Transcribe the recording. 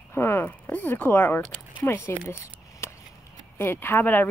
Huh. This is a cool artwork. I might save this. And how about I